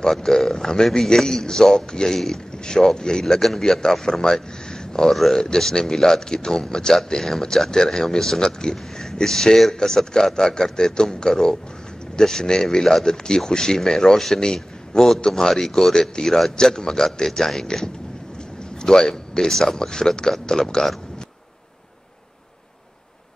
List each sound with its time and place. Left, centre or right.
0.0 s speech: centre
5.1 s speech: centre
5.4 s a man's voice: centre